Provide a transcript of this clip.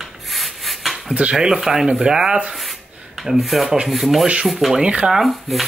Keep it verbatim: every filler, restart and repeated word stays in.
Het is hele fijne draad. En de trapas moeten mooi soepel ingaan. Dat